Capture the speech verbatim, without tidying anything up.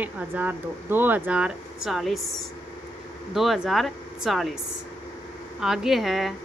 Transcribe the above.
हजार दो, दो हजार चालीस, दो हजार चालीस। आगे है।